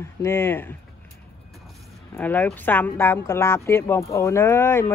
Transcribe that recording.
នេះឥឡូវផ្សាំដើមកលាបទៀតបងប្អូនអើយ។